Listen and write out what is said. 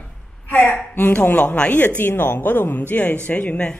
係啊。唔同狼嗱，呢隻戰狼嗰度唔知係寫住咩？